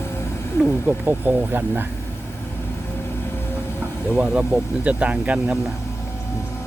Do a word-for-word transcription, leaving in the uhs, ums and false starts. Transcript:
ดูก็พอๆกันนะ แต่ว่าระบบนั้นจะต่างกันครับนะ